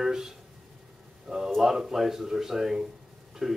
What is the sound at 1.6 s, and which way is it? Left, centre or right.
Speech, centre.